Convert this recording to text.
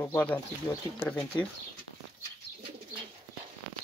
Guarda antibiotic preventiv.